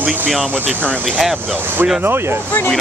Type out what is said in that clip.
Leap beyond what they currently have, though? We don't know yet.